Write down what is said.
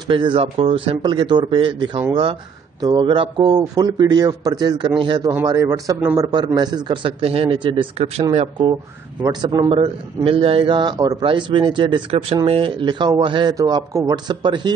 Pages आपको sample के तौर पे दिखाऊंगा। तो अगर आपको full PDF purchase करनी है तो हमारे व्हाट्सएप नंबर पर मैसेज कर सकते हैं। नीचे डिस्क्रिप्शन में आपको व्हाट्सएप नंबर मिल जाएगा और प्राइस भी नीचे डिस्क्रिप्शन में लिखा हुआ है, तो आपको व्हाट्सएप पर ही।